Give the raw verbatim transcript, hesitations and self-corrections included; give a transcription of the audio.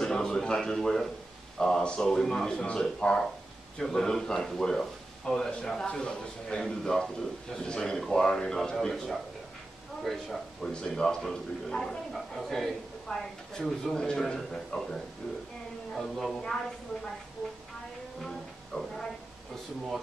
Sing a little bit of country as well. Uh, so if you, you say pop, a little bit of country, what else? Hold that shot, two up, just a hand. And you do gospel too. Did you sing in the choir in uh, Topeka? Hold that shot there. Great shot. Or you sing gospel in Topeka anyway? I sing, I Okay. sing the choir in church. Two zoom In church, in okay, okay, good. And a little, now I just sing with my school choir a lot. Mhm. Okay. Whenever I put some more.